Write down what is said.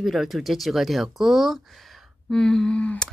11월 둘째 주가 되었고,